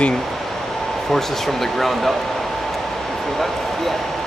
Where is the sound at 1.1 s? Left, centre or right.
Centre.